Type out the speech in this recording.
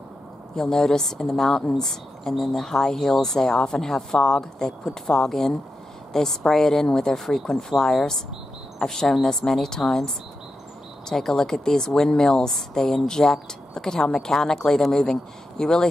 You'll notice in the mountains and in the high hills, they often have fog. They put fog in. They spray it in with their frequent flyers. I've shown this many times. Take a look at these windmills. They inject. Look at how mechanically they're moving. You really